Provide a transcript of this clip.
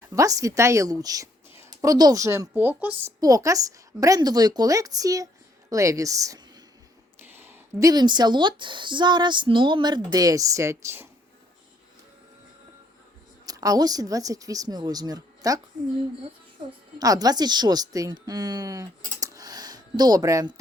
Вас вітає Луч. Продовжуємо показ брендової колекції Levi's. Дивимося лот зараз номер 10. А ось і 28 розмір, так? Ні, 26. А, 26. Добре.